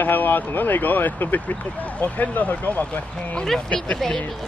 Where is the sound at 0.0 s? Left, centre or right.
Left.